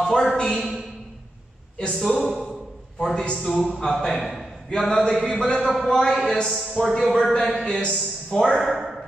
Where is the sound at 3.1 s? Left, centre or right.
Left.